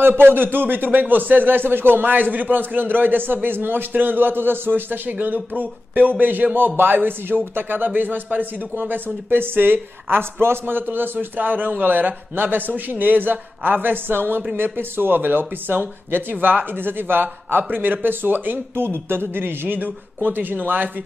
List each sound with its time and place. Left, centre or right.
0.2 s a man's voice: right